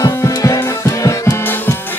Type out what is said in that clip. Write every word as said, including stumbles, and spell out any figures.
(no speech)